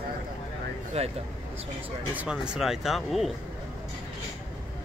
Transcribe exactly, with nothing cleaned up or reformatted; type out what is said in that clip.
Raita. This one is raita. This one is raita. Ooh.